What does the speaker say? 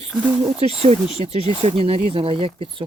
Ну, оце ж сьогоднішнє, це ж я сьогодні нарізала, як підсох.